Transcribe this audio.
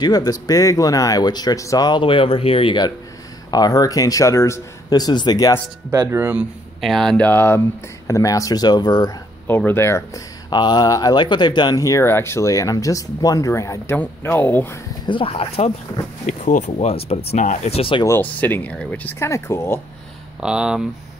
Do have this big lanai, which stretches all the way over here. You got hurricane shutters. This is the guest bedroom, and the master's over there. I like what they've done here, actually, and I'm just wondering, I don't know, is it a hot tub? It'd be cool if it was, but it's not. It's just like a little sitting area, which is kind of cool.